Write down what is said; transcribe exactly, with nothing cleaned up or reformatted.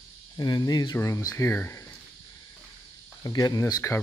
And in these rooms here, I'm getting this covered.